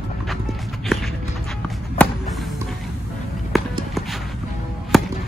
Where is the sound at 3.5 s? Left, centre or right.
Centre.